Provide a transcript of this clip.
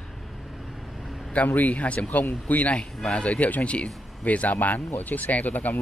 Camry 2.0 Q này và giới thiệu cho anh chị về giá bán của chiếc xe Toyota Camry.